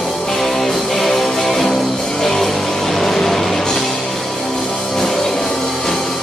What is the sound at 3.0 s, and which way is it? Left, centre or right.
Music, centre.